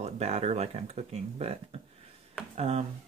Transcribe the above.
It batter like I'm cooking, but.